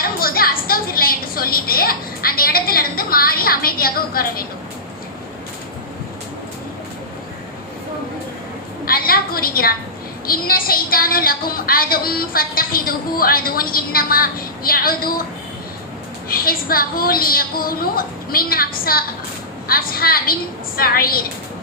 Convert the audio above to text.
வரும்போது அஸ்தக்ஃபிருல்லாஹ் என்று சொல்லிட்டு அந்த இடத்துல இருந்து மாறி அமைதியாக உட்கார வேண்டும். அல்லாஹ் கூறுகிறான், இன்ன ஷைத்தானு லகும் அதுவும் ஃபத்தஹிதுஹு அதுவுன் இன்னமா யஉது ஹிஸ்பஹு லியகூனு மின் அஸ்ஹாபின் சயீர்.